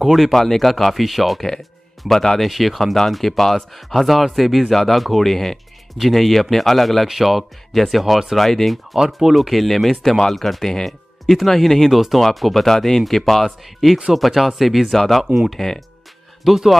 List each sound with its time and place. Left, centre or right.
0.1 s speech: centre
1.6 s speech: centre
8.4 s speech: centre
8.9 s speech: centre
9.3 s speech: centre
11.9 s speech: centre
12.6 s speech: centre
16.4 s speech: centre